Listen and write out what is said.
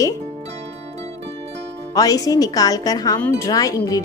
और इसे निकालकर हम ड्राई इंग्रेडिएंट।